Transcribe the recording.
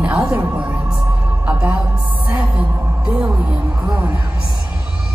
In other words, about 7 billion grown-ups.